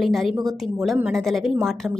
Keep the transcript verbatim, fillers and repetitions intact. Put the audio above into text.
அறிமுகத்தின் மூலம் மனதளவில் மாற்றம்.